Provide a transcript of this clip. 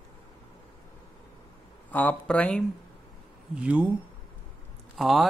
R prime U R.